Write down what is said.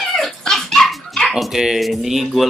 Oke, ini gue